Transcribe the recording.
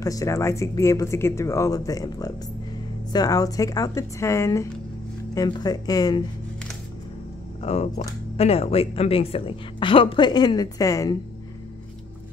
Push it. I like to be able to get through all of the envelopes. So I'll take out the 10 and put in, oh, no, wait, I'm being silly. I'll put in the 10.